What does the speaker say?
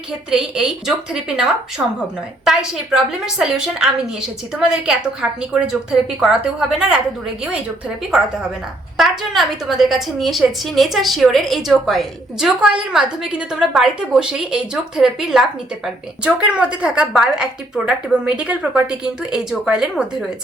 ক্ষেত্রেই এই যোগ থেরাপি নেওয়া সম্ভব নয়। তাই সেই প্রবলেমের সলিউশন আমি নিয়ে এসেছি। তোমাদেরকে এত খাটনি করে যোগ থেরাপি করাতেও হবে না, আর এত দূরে গিয়েও এই যোগ থেরাপি করাতে হবে না। তার জন্য আমি তোমাদের কাছে নিয়ে এসেছি নেচার শিওরের এই যোগ অয়েল। যোগ অয়েলের মাধ্যমে কিন্তু তোমরা বাড়িতে বসেই এই যোগ থেরাপির লাভ নিতে পারবে। যোগের মধ্যে থাকা bio active product এবং মেডিকেল প্রপার্টি কিন্তু এই যোগ অয়েলের মধ্যে রয়েছে।